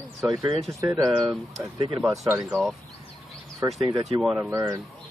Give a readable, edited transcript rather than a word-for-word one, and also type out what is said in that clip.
So if you're interested and thinking about starting golf, first things that you want to learn